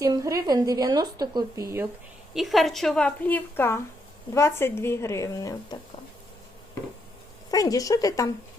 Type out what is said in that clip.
7 гривень 90 копійок. І харчова плівка 22 гривни. Отака. Фенді, що ти там?